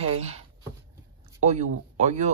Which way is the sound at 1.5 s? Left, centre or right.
Right.